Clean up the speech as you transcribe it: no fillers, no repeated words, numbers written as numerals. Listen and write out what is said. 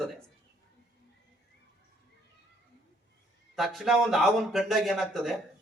ತಕ್ಷಣ ಒಂದು ಹಾವನ್ನು ಕಂಡಾಗ ಏನಾಗ್ತದೆ?